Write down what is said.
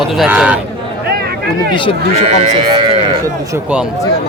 কত চাইছে উনি? উনি 20 200 কম চাইছে। 200 200 কম।